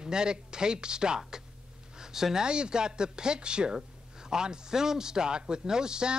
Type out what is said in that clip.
Magnetic tape stock. So now you've got the picture on film stock with no sound.